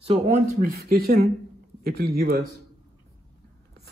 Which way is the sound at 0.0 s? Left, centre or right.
Right.